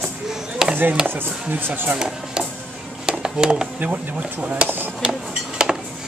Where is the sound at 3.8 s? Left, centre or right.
Right.